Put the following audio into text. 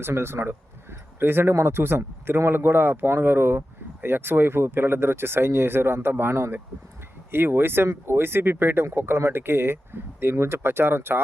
కలిసిమెలిసి ఉన్నాడు. రీసెంట్గా మనం చూసాం, తిరుమలకు కూడా పవన్ గారు ఎక్స్ వైఫ్ పిల్లలిద్దరు వచ్చి సైన్ చేశారు, అంతా బాగానే ఉంది. ఈ వైసీపీ పేటెం కుక్కల మట్టికి దీని గురించి ప్రచారం చాలా.